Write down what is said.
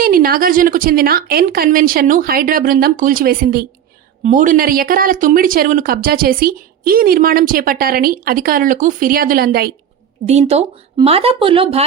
నాగార్జునకు చెందిన ఎన్ కన్వెన్షన్ను హైడ్రా బృందం కూల్చివేసింది. 3.5 ఎకరాల తుమ్మిడి చెరువును కబ్జా చేసి ఈ నిర్మాణం చేపట్టారని అధికారులకు ఫిర్యాదులందాయి. దీంతో మాదాపూర్లో